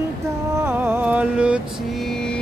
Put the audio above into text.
Santa Lucia.